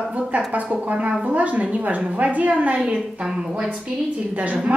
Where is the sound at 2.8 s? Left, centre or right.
Centre.